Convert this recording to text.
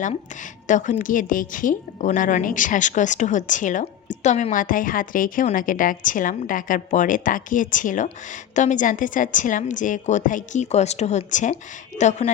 তখন গিয়ে দেখি ওনার অনেক শ্বাসকষ্ট হচ্ছিল। তো আমি মাথায় হাত রেখে ওনাকে ডাকছিলাম, ডাকার পরে তাকিয়েছিল। তো আমি জানতে চাচ্ছিলাম যে কোথায় কি কষ্ট হচ্ছে। তখন।